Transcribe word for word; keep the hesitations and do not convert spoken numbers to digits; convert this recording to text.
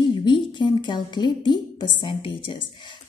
We can calculate the percentages.